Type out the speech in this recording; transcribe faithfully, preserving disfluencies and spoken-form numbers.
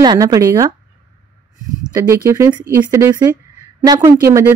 लाना पड़ेगा। तो देखिए फ्रेंड्स, इस तरह से नाखून की मदद।